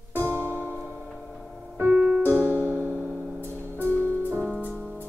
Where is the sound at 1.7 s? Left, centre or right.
Right.